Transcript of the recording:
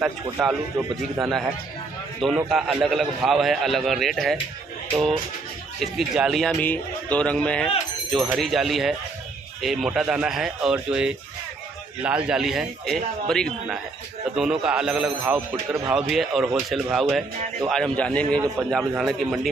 छोटा आलू जो बरीक दाना है, दोनों का अलग अलग भाव है, अलग अलग रेट है। तो इसकी जालियाँ भी दो रंग में है, जो हरी जाली है ये मोटा दाना है और जो ये लाल जाली है ये बारीक दाना है। तो दोनों का अलग अलग भाव, फुटकर भाव भी है और होलसेल भाव है। तो आज हम जानेंगे जो पंजाब लुधियाना की मंडी।